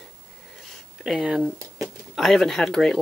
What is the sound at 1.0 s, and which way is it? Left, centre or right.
Speech, centre.